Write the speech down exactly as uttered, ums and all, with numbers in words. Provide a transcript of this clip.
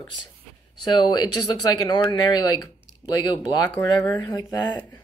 So it just looks like an ordinary like Lego block or whatever like that.